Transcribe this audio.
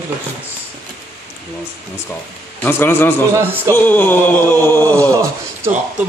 ドキします。なんすかなんすかなんすかなんすか。なんすか。おおおおおお。ちょっと。